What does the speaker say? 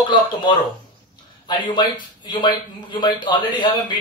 O'clock tomorrow, and you might already have a meeting.